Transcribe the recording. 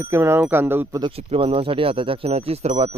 शेतकरी मित्रांनो, कांदा उत्पादक शेतकरी बांधवांसाठी आताच्या क्षणाची सर्वात.